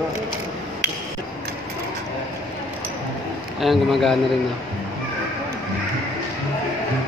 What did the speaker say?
Ayan, gumagana rin na.